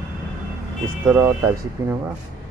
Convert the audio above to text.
इस तरह type C pin होगा।